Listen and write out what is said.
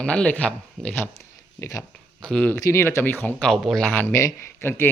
นั้นเลยครับนะครับนี่ครับ คือที่นี่เราจะมีของเก่าโบราณไหมกางเกง